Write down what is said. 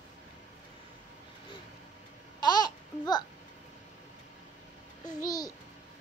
Every.